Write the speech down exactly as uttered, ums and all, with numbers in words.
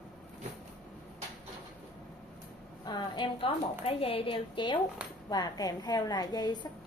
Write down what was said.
À, em có một cái dây đeo chéo và kèm theo là dây xách.